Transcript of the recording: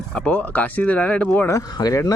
അപ്പോൾ കാശ് ചെയ്തിടാനായിട്ട് പോവാണ്. അഖിലേട്ടന്.